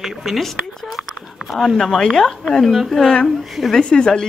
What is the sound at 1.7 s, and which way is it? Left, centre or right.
A woman's voice, centre.